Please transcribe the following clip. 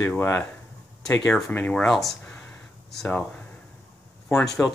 To take air from anywhere else. So 4-inch filter.